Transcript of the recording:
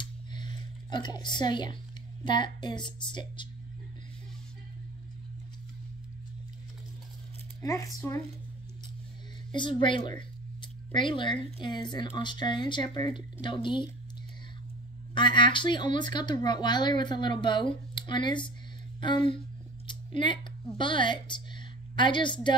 Okay, so yeah, that is Stitch. Next one, this is Railer. Railer is an Australian Shepherd doggy. I actually almost got the Rottweiler with a little bow on his neck, but I just